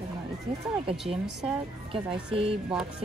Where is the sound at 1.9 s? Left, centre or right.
Centre.